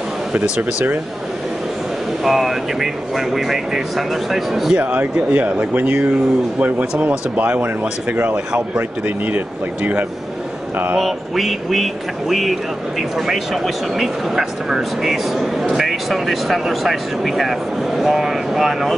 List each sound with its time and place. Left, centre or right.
0.3 s speech: right
2.2 s speech: centre
4.7 s speech: right
6.6 s speech: right
11.0 s speech: centre